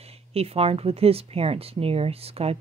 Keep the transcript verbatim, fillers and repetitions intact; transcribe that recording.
He farmed with his parents near Sky.